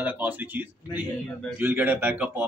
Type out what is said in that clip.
Costly चीज नहीं है। You will get a backup.